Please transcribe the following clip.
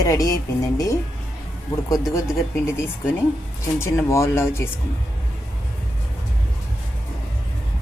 Ready అయిపోయిందండి. ఇప్పుడు కొద్ది కొద్దిగా పిండి తీసుకొని చిన్న చిన్న బాల్ లాగా చేసుకుందాం.